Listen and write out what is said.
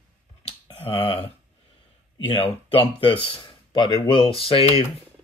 you know, dump this, but it will save.